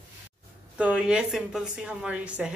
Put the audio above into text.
तो ये सिंपल सी हमारी।